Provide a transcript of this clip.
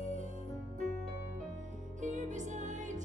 Here beside.